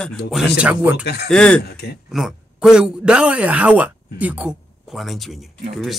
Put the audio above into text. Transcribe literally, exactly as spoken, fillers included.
Wananichagua tu. Eh, Okay. Unaona? Kwa hiyo dawa ya hawa iko kwa wananchi wenyewe. Okay.